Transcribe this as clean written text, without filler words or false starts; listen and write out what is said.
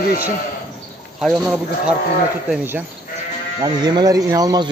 İçin hayvanlara bugün farklı bir metot deneyeceğim. Yani yemeleri inanılmaz.